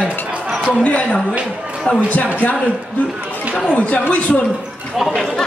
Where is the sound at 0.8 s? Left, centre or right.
Left.